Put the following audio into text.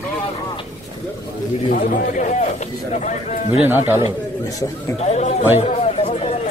Video is not allowed. Video not allowed. Yes, sir. Why?